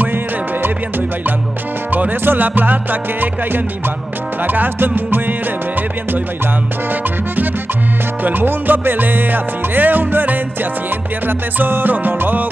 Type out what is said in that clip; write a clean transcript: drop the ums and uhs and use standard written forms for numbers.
Mujeres bebiendo y bailando. Por eso la plata que caiga en mi mano la gasto en mujeres bebiendo y bailando. Todo el mundo pelea si deja una herencia, si entierra tesoro no lo.